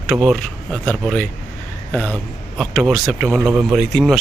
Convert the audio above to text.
October, তারপরে October, September, November, এই 3 মাস।